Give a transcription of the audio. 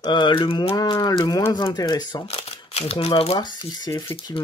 Le moins intéressant. Donc on va voir si c'est effectivement.